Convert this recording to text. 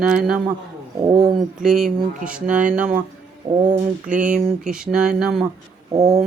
নমঃ। ওম ক্লীম কৃষ্ণায় নমঃ। ওম ক্লীম কৃষ্ণায় নমঃ। ওম।